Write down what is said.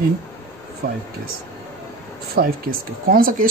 In 5 case. 5 case के कौन सा केस?